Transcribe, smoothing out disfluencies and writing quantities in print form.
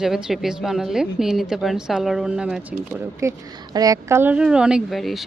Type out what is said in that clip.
যাবে three piece বানালে, নিয়ে নিতে পারেন সালোয়ার ওড়না ম্যাচিং করে। ওকে, আর এক কালারের অনেক ভ্যারিয়েশন।